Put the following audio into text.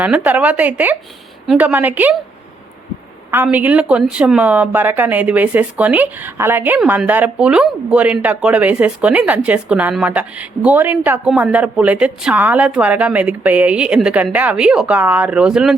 తర్వాత అయితే ఇంకా మనకి ఆ మిగిలిన కొంచెం బరక అనేది వేసేసుకొని, అలాగే మందార పూలు, గోరింటాకు కూడా వేసేసుకొని దంచేసుకున్నాను అనమాట. గోరింటాకు మందార పూలు అయితే చాలా త్వరగా మెదిగిపోయాయి, ఎందుకంటే అవి ఒక 6 రోజుల నుంచి.